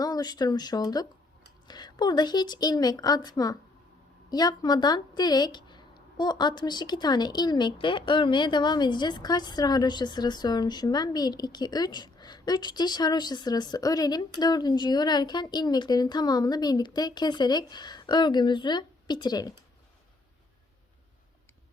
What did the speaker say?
Oluşturmuş olduk. Burada hiç ilmek atma yapmadan direkt bu 62 tane ilmekle örmeye devam edeceğiz. Kaç sıra haroşa sırası örmüşüm ben? 1, 2, 3. 3 diş haroşa sırası örelim. Dördüncüyü örerken ilmeklerin tamamını birlikte keserek örgümüzü bitirelim.